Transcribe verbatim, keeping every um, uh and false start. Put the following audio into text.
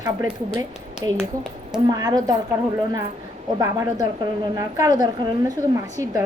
খাবড়ে থুবড়ে। এই দেখো, ওর মারও দরকার হলো না, ওর বাবারও দরকার হলো না, কারো দরকার হলো না, শুধু মাসির দরকার।